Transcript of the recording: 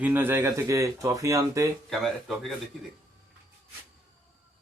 বিভিন্ন জায়গা থেকে ট্রফি আনতে। ক্যামেরা ট্রফিটা দেখি দে।